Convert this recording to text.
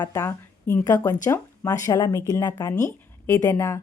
ఇంకా కొంచెం మసాలా మిగిలినా కానీ ఏదైనా.